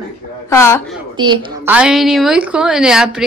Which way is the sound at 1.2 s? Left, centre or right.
Centre.